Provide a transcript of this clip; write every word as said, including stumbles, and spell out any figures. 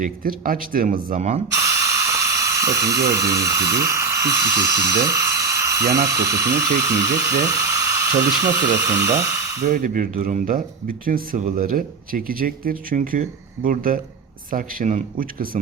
Açtığımız zaman bakın, gördüğünüz gibi hiçbir şekilde yanak dokusunu çekmeyecek ve çalışma sırasında böyle bir durumda bütün sıvıları çekecektir. Çünkü burada suction'ın uç kısım.